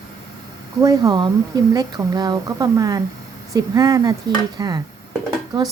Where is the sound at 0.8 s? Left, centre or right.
Centre.